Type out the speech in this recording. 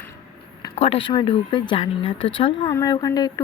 কটার সময় ঢুকবে জানি না। তো চলো আমরা ওখানটা একটু।